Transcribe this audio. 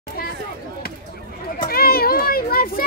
Hey, Hoy, left.